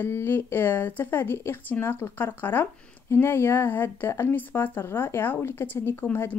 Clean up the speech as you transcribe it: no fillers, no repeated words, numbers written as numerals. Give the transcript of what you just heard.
لتفادي اختناق القرقره. هنايا هاد المصفات الرائعة واللي كتهنيكم هاد.